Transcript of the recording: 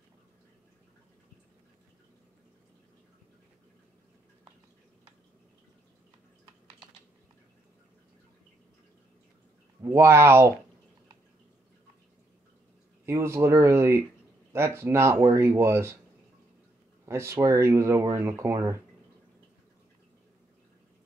Wow. He was literally... That's not where he was. I swear he was over in the corner.